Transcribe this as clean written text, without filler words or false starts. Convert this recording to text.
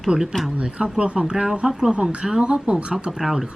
ครัวหรือเปล่าเอ่ยครอบครัวของเรา ครอบครัวของเขา ครอบครัวของเขากับเราหรือ